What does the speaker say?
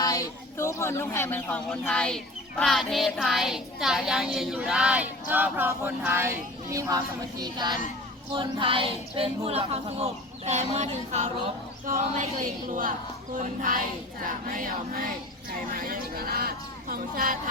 ย ทุกคนทุกแห่งเป็นของคนไทย ประเทศไทยจะยังยืนอยู่ได้ ก็เพราะคนไทยมีความสามัคคีกัน คนไทยเป็นผู้รักความสงบ แต่เมื่อถึงคราวรบก็ไม่เกรงกลัว คนไทยจะไม่ยอมให้ใครมาแย่งเอกราชของชาติไทย